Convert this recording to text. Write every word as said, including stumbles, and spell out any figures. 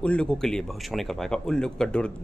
उन लोगों के लिए भविष्यवाणी करवाएगा, उन लोगों का डर।